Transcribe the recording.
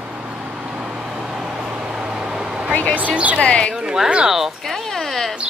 How are you guys doing today? Doing well. Good.